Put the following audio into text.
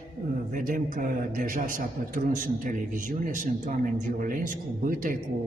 Vedem că deja s-a pătruns în televiziune, sunt oameni violenți, cu bâte, cu